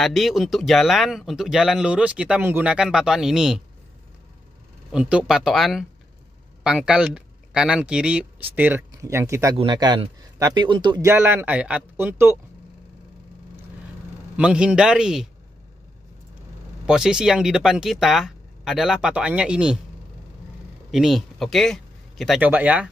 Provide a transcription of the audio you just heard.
Jadi untuk jalan lurus kita menggunakan patokan ini. Untuk patokan pangkal kanan kiri setir yang kita gunakan. Tapi untuk jalan, untuk menghindari posisi yang di depan kita adalah patokannya ini. Ini, oke. Kita coba ya.